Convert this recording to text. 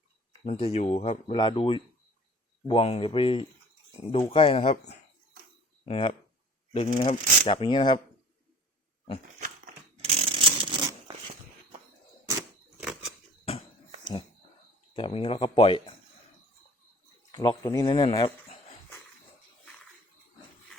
มันจะอยู่ครับ เวลาดู บ่วงอย่าไป ดูใกล้นะครับ นี่ครับ ดึงนะครับ จับอย่างนี้นะครับ จับอย่างนี้แล้วก็ปล่อย ล็อกตัวนี้แน่นๆนะครับ